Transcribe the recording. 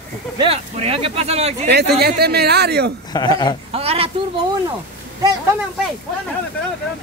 Vea, por eso que pasan los accidentes. Este ya es temerario. Agarra turbo uno. Tome un pez. Espérame, espérame, espérame.